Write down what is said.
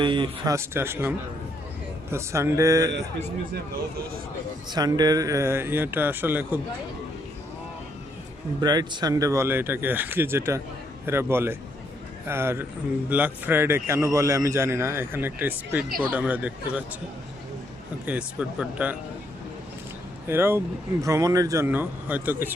এই ফার্স্ট আসলাম। তো সানডের ইয়েটা আসলে খুব ব্রাইট সানডে বলে এটাকে আর কি, যেটা এরা বলে। আর ব্ল্যাক ফ্রাইডে কেন বলে আমি জানি না। এখানে একটা স্পিড বোট আমরা দেখতে পাচ্ছি। ওকে, স্পিড বোটটা এরাও ভ্রমণের জন্য হয়তো কিছু।